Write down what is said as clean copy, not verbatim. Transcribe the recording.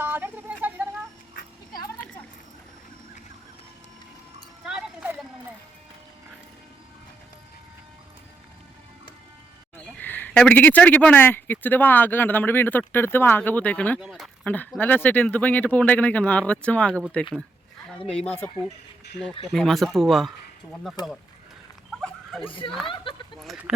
എവിടേക്ക് കിച്ചടിക്ക് പോണേ? കിച്ചത് വാഗ കണ്ട, നമ്മുടെ വീടിന്റെ തൊട്ടടുത്ത് വാഗ പൂത്തേക്കണ്. കണ്ട, നല്ല രസമായിട്ട് എന്ത് ഭംഗിയായിട്ട് പൂണ്ടേക്കണ നിൽക്കണം. നിറച്ചും വാഗ പൂത്തേക്കണ്. അത് മെയ് മാസ പൂ. മെയ് മാസം പൂവാ. ചുവന്ന ഫ്ലവർ.